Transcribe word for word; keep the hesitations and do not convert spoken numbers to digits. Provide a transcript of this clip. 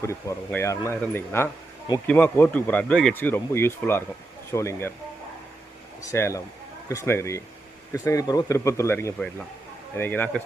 போகிறவங்க யாருன்னா இருந்தீங்கன்னா, முக்கியமாக கோர்ட்டுக்கு போகிற அட்வொகேட்ஸுக்கு ரொம்ப யூஸ்ஃபுல்லாக இருக்கும். சோளிங்கர், சேலம், கிருஷ்ணகிரி, கிருஷ்ணகிரி போகிறவங்க திருப்பத்தூரில் இறங்கி போயிடலாம். இன்றைக்கி நான்.